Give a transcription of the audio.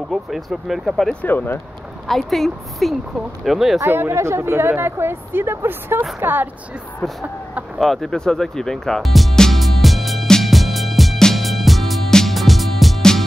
Google, esse foi o primeiro que apareceu, né? Aí tem 5. Eu não ia ser o único youtuber Viana é conhecida por seus karts. Ó, tem pessoas aqui, vem cá.